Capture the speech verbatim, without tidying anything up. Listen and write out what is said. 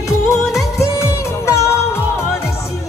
不能听到我的心。